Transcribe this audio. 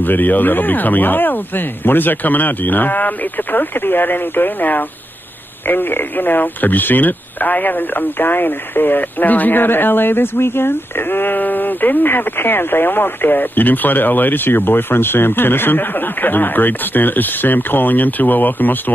Video that'll be coming out. Wild Thing. When is that coming out, do you know? It's supposed to be out any day now. And, you know. Have you seen it? I haven't. I'm dying to see it. No, Did you go to L.A. this weekend? Didn't have a chance. I almost did. You didn't fly to L.A. to see your boyfriend, Sam Kinison? The great is Sam calling in to welcome us to